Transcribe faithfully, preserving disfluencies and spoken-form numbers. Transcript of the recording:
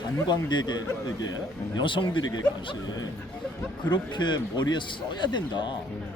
관광객에게, 여성들에게까지 그렇게 머리에 써야 된다.